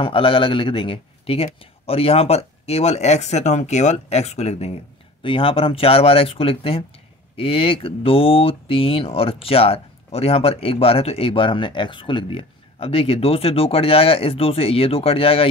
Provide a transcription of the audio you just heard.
हम अलग अलग लिख देंगे, ठीक है। और यहाँ पर केवल x है तो हम केवल x को लिख देंगे। तो यहाँ पर हम 4 बार x को लिखते हैं, 1 2 3 और 4, और यहाँ पर एक बार है तो एक बार हमने x को लिख दिया। अब देखिए 2 से 2 कट जाएगा, इस 2 से ये 2 कट जाएगा।